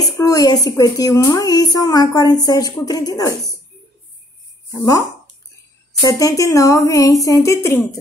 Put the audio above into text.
Excluir a 51 e somar 47 com 32. Tá bom? 79 em 130.